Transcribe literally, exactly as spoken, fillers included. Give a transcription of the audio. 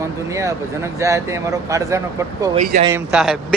વાંધો નહીં આવે, જનક જાય તે મારો કાળજાનો કટકો વહી જાય એમ થાય.